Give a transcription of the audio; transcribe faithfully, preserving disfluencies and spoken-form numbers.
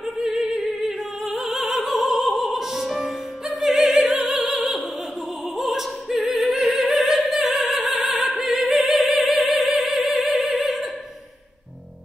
Virágos, virágos ünnepén.